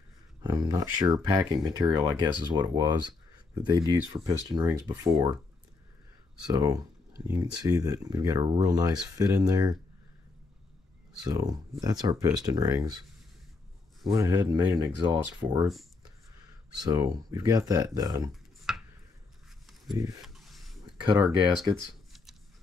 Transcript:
I'm not sure, packing material, I guess is what it was that they'd used for piston rings before. So you can see that we've got a real nice fit in there. So that's our piston rings. We went ahead and made an exhaust for it. So we've got that done. We've cut our gaskets.